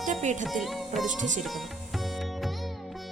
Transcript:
പീഠത്തിൽ പ്രതിഷ്ഠിച്ചിരിക്കുന്നു.